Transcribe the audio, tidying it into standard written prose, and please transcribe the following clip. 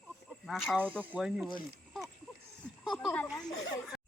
ના ખાવો તો કોઈ નહીં વળી.